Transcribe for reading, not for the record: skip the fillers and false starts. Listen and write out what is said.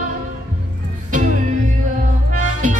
Se olvidar.